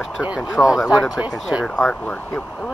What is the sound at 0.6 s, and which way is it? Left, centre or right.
Speech, left.